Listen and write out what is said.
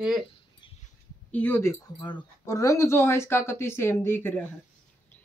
यो देखो बाहणो, और रंग जो है इसका कति सेम दिख रहा है।